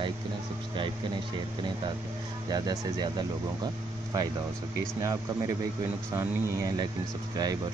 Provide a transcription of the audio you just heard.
Like करें, subscribe करें, share करें ताकि ज़्यादा से ज़्यादा लोगों का फ़ायदा हो सके। इसमें आपका मेरे भाई कोई नुकसान नहीं है, लेकिन सब्सक्राइब और।